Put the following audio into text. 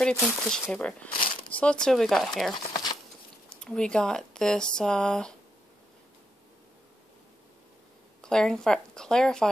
Pretty pink tissue paper. So let's see what we got here. We got this Clarifeye